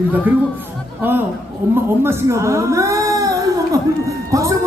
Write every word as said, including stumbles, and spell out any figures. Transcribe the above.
그리고 아 엄마 엄마신가 봐요. 네, 아이고, 엄마 박수. 한번.